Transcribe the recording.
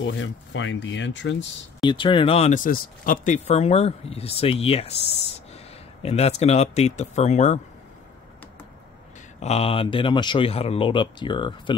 Go ahead and find the entrance. You turn it on, it says update firmware. You say yes, and that's going to update the firmware. Then I'm going to show you how to load up your Philips.